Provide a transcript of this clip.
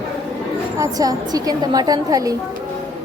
আচ্ছা, chicken mutton থালি।